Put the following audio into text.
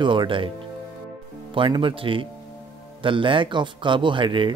To our diet. Point number 3. The lack of carbohydrates.